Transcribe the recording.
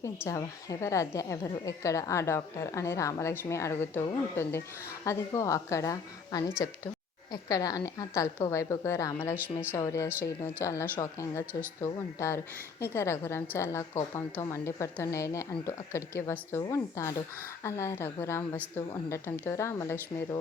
కనిపించావా? ఎవరు ఆద్య, ఎవరు, ఎక్కడ ఆ డాక్టర్ అని రామలక్ష్మి అడుగుతూ ఉంటుంది. అదిగో అక్కడ అని చెప్తూ ఎక్కడ అని ఆ తలుపు వైపుగా రామలక్ష్మి, శౌర్య, శ్రీను చాలా షాకింగ్గా చూస్తూ ఉంటారు. ఇక రఘురామ్ చాలా కోపంతో మండిపడుతూ నేనే అంటూ అక్కడికి వస్తూ ఉంటాడు. అలా రఘురామ్ వస్తూ ఉండటంతో రామలక్ష్మి.